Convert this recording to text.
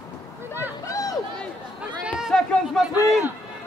Seconds must win!